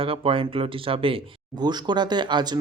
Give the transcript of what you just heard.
Point হিসাবে। গুসকরাতে আজ।